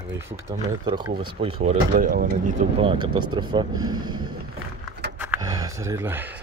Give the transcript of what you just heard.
Výfuk tam je trochu ve spojích orezlej, ale není to úplná katastrofa. Tadyhle.